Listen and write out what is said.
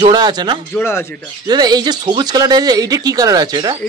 জোড়া আছে না? জোড়া আছে এটা। দাদা এই যে সবুজ কালার আছে, এইটা কি কালার আছে এটা?